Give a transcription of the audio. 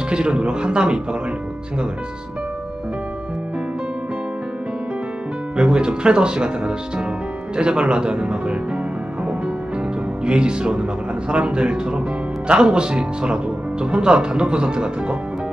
익숙해지려는 노력한 다음에 입학을 하려고 생각을 했었습니다. 외국의 좀 프레드 허시 같은 아저씨처럼 재즈 발라드하는 음악을 하고 되게 좀 뉴에이지스러운 음악을 하는 사람들처럼 작은 곳에서라도 좀 혼자 단독 콘서트 같은 거?